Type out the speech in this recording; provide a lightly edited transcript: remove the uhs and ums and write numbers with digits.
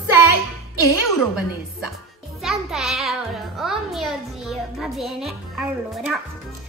6 euro, Vanessa. 60 euro, oh mio Dio, va bene, allora.